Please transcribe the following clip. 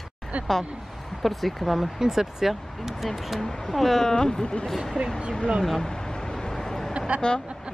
O, porcyjkę mamy. Incepcja. Inception. No. Kręci vlog. No. No.